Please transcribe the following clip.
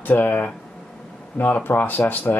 a process that